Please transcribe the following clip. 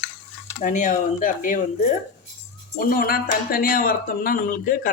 தனியாவை வந்து அப்படியே வந்து ஒன்று ஒன்றா தனித்தனியாக வறுத்தோம்னா நம்மளுக்கு.